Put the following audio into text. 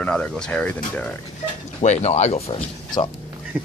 Now there goes Harry, then Derek. Wait, no, I go first. What's up?